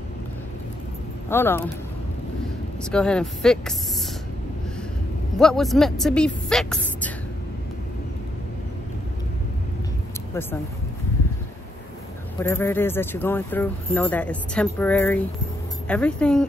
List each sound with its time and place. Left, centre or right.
1.3 s speech: centre
2.8 s speech: centre
5.4 s speech: centre
12.4 s speech: centre